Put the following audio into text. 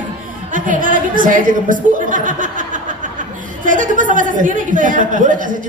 Oke, kalau gitu. Saya aja gemes, Bu. Saya aja gemes sama saya sendiri gitu ya. Boleh nggak saya?